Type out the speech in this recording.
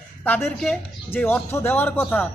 তাদেরকে যে অর্থ দেওয়ার কথা।